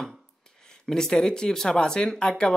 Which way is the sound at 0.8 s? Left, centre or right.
Centre.